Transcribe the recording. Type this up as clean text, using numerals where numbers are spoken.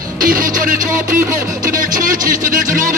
People trying to draw people to their churches, to their denominations.